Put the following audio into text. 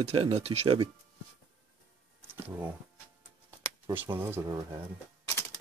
Of 10, not too shabby. Cool. First one of those I've ever had.